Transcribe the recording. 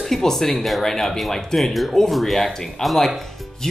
People sitting there right now being like, Dan, you're overreacting. I'm like, you